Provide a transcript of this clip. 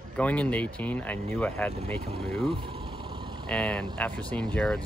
Going into 18, I knew I had to make a move. And after seeing Jerrod's